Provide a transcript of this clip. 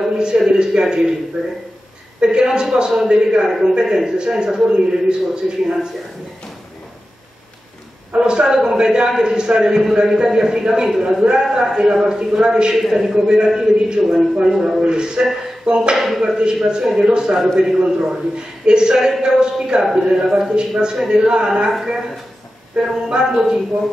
Pulizia delle spiagge libere, perché non si possono delegare competenze senza fornire risorse finanziarie. Allo Stato compete anche fissare le modalità di affidamento, la durata e la particolare scelta di cooperative di giovani, qualora volesse, con quote di partecipazione dello Stato per i controlli. E sarebbe auspicabile la partecipazione dell'ANAC per un bando tipo.